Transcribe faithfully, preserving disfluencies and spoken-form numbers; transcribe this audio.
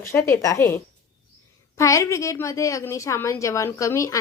लक्षात येत आहे. फायर ब्रिगेडमध्ये अग्निशामन जवान कमी.